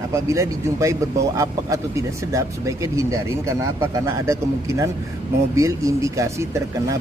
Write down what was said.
Apabila dijumpai berbau apek atau tidak sedap, sebaiknya dihindarin. Karena apa? Karena ada kemungkinan mobil indikasi terkena